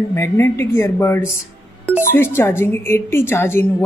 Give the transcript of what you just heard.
Magnetic earbuds, switch charging 80 charge in.